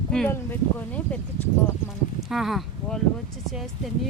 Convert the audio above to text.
కూలోళ్ళని పెట్టుకొని పెరికించుకోవాలి మనం. వాళ్ళు వచ్చి చేస్తే.